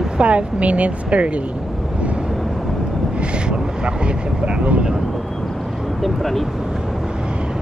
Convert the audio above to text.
5 minutes early. Me trajo bien temprano, me levantó bien tempranito.